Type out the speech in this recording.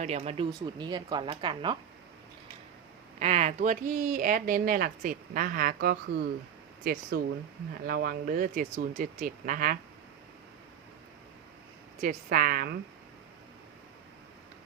เดี๋ยวมาดูสูตรนี้กันก่อนละกันเนาะ ตัวที่แอดเน้นในหลัก7นะคะ ก็คือ 70 ระวังเด้อ70 77 นะคะ 73